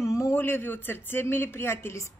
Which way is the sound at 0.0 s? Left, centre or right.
Left.